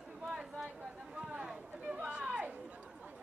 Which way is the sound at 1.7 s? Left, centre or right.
Right.